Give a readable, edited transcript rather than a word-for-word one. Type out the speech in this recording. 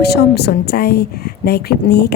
ผู้ชมสนใจในคลิปนี้